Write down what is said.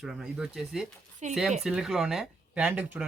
చూడండి, ఇది వచ్చేసి సేమ్ సిల్క్ లోనే ప్యాంట్ చూడండి.